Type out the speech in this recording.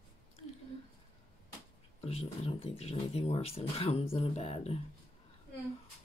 I don't think there's anything worse than crumbs in a bed.